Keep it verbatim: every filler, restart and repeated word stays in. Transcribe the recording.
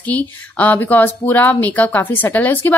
की, because पूरा makeup काफी सटल है। उसके बाद।